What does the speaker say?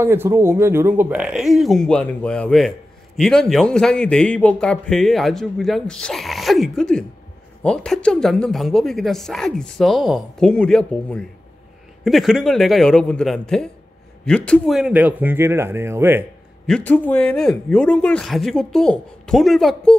방에 들어오면 이런 거 매일 공부하는 거야. 왜? 이런 영상이 네이버 카페에 아주 그냥 싹 있거든. 타점 잡는 방법이 그냥 싹 있어. 보물이야, 보물. 근데 그런 걸 내가 여러분들한테 유튜브에는 내가 공개를 안 해요. 왜? 유튜브에는 이런 걸 가지고 또 돈을 받고.